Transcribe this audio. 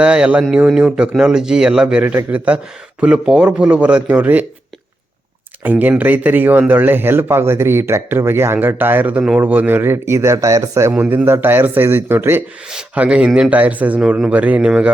ಎಲ್ಲ new new technology ಎಲ್ಲ ಬೇರೆ tractor full powerful ಬರತ್ತೆ ನೋಡ್ರಿ. ಹಿಂಗೇನು ರೈತರಿಗೆ ಒಂದೊಳ್ಳೆ ಹೆಲ್ಪ್ ಆಗ್ತೈತ್ರಿ ಈ ಟ್ರ್ಯಾಕ್ಟರ್ ಬಗ್ಗೆ. ಹಂಗೆ ಟೈರ್ದು ನೋಡ್ಬೋದು ನೋಡ್ರಿ. ಇದು ಟೈರ್ ಮುಂದಿಂದ ಟೈರ್ ಸೈಜ್ ಐತಿ ನೋಡ್ರಿ. ಹಂಗೆ ಹಿಂದಿನ ಟೈರ್ ಸೈಜ್ ನೋಡ್ರಿ ಬರ್ರಿ ನಿಮಗೆ.